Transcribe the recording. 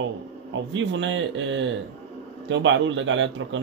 Ao vivo, né? Tem o barulho da galera trocando.